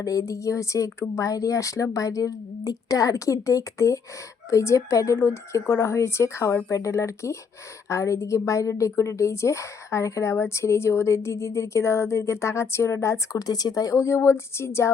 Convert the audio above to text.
এদিকে হচ্ছে একটু বাইরে আসলাম, বাইরের দিকটা আর কি দেখতে। ওই যে প্যান্ডেল ওদিকে করা হয়েছে, খাওয়ার প্যান্ডেল আর কি। আর এদিকে বাইরে ডেকোরেট এই যে। আর এখানে আমার ছেলে যে ওদের দিদিদেরকে দাদাদেরকে তাকাচ্ছে, ওরা নাচ করতেছে, তাই ওকে বলছি যাও।